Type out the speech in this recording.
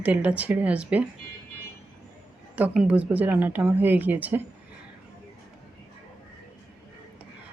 তেলটা ছেড়ে আসবে তখন বুঝবো যে রান্নাটা আমার হয়ে গিয়েছে।